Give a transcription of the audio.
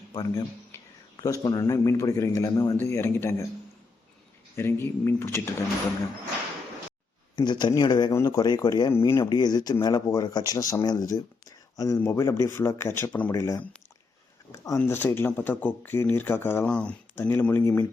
பாருங்கள், க்ளோஸ் பண்ணோடனே மீன் பிடிக்கிறவங்க எல்லாமே வந்து இறங்கிட்டாங்க. இறங்கி மீன் பிடிச்சிட்ருக்காங்க பாருங்கள். இந்த தண்ணியோட வேகம் வந்து குறைய குறைய மீன் அப்படியே எதிர்த்து மேலே போகிற காட்சிலாம் செம்மையாக இருந்தது. அது மொபைல் அப்படியே ஃபுல்லாக கேப்சர் பண்ண முடியல. அந்த சைட்லாம் பார்த்தா கொக்கு, நீர்க்காக்காலாம் தண்ணியில் முழுங்கி மீன்.